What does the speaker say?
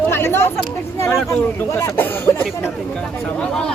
Kala ko doon ka sa trip natin kasama.